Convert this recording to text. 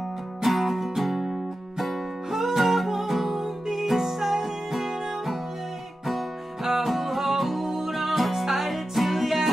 Oh, I won't be silent and I won't let go. I will hold on tighter till the